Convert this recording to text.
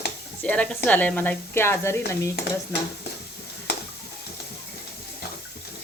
चेहरा कसं झालाय मला, इतके आजारी ना मी खरंच ना.